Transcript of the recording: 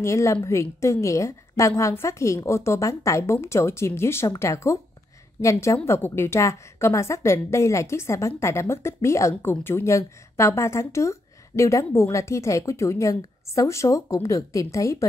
Nghĩa Lâm, huyện Tư Nghĩa, bàng hoàng phát hiện ô tô bán tải 4 chỗ chìm dưới sông Trà Khúc. Nhanh chóng vào cuộc điều tra, công an xác định đây là chiếc xe bán tải đã mất tích bí ẩn cùng chủ nhân vào 3 tháng trước. Điều đáng buồn là thi thể của chủ nhân xấu số cũng được tìm thấy bên.